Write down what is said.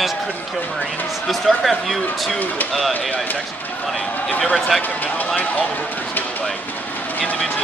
Couldn't kill Marines. The StarCraft U2 AI is actually pretty funny. If you ever attack their mineral line, all the workers go like individually.